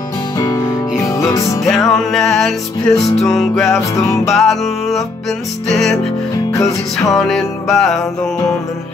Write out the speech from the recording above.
He looks down at his pistol, grabs the bottle up instead, 'cause he's haunted by the woman.